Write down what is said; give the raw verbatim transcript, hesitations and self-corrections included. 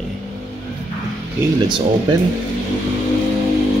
Okay, let's open.